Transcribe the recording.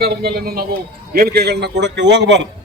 ಮೇಲೆ ನಾವು ಹೇಳಿಕೆಗಳನ್ನ ಕೊಡಕ್ಕೆ ಹೋಗಬಾರ್ದು.